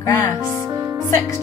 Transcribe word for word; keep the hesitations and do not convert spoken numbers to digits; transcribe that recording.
Grass. Six.